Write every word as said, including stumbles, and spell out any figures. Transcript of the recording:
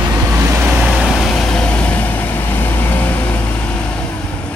(no speech)